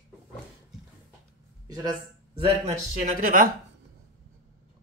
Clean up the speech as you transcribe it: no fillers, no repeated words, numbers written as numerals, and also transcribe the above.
Jeszcze raz zerknę, czy się nagrywa.